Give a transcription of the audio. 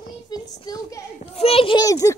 Even still get a goal. Frig hits the.